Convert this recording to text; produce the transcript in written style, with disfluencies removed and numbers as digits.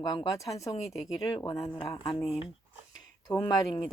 영광과 찬송이 되기를 원하노라. 아멘. 도움말입니다.